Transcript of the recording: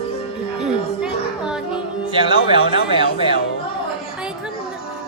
ในตอนนี้ เสียงเล่าแหววนะแหววแหวว ไปคำ